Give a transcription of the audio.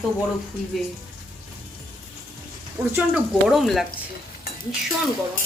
বড় ফুলবে। প্রচণ্ড গরম লাগছে, ভীষণ গরম।